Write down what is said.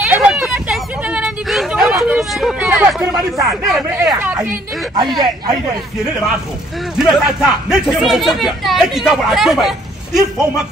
E bɛ taxi ta ka na nin b'i jɔ. E bɛ telimani ta, ne yɛrɛ bɛ e yan. Ayi, ayi dɛ, ayi dɛ, fiye ne de b'a dɔn. N'i bɛ taa taa, ne cɛ mɔgɔ foyi tɛ. E k'i ta bɔ a to ba ye. I faw ma.